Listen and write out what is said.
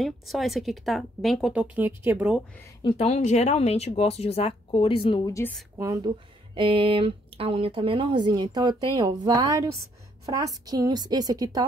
Só esse aqui que tá bem cotoquinho que quebrou. Então, geralmente, gosto de usar cores nudes quando a unha tá menorzinha. Então, eu tenho, ó, vários frasquinhos. Esse aqui tá